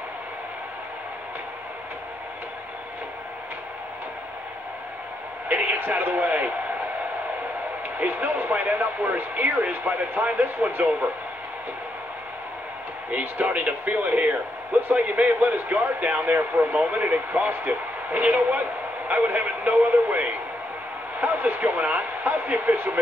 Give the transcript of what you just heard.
And he gets out of the way. His nose might end up where his ear is by the time this one's over. He's starting to feel it here. Looks like he may have let his guard down there for a moment, and it cost him. And you know what? I would have it no other way. How's this going on? How's the official?